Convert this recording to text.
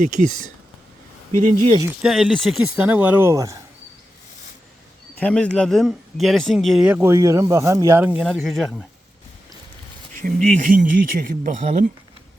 8. Birinci yeşikte 58 tane varroa var. Temizledim. Gerisin geriye koyuyorum. Bakalım yarın gene düşecek mi? Şimdi ikinciyi çekip bakalım.